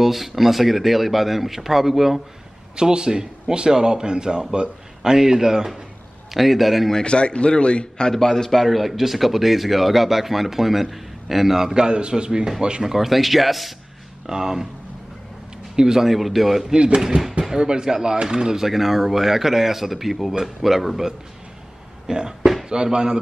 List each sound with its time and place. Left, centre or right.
0.0 s speech: centre
2.7 s a man's voice: right
6.3 s speech: centre
6.9 s speech: left
8.1 s a man's voice: centre
8.5 s speech: centre
11.7 s a man's voice: right
12.8 s speech: centre
14.2 s speech: centre
15.7 s a man's voice: centre
16.1 s speech: centre
16.7 s a man's voice: right; by 21.1 s centre
22.0 s a sound: centre
22.7 s a man's voice: centre